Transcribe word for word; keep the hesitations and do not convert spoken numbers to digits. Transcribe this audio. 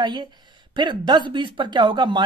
चाहिए। फिर दस बीस पर क्या होगा?